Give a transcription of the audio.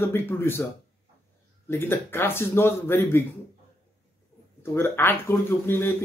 Big producer, लेकिन the cast is not very big. तो अगर 8 करोड़ की ओपनिंग नहीं तो।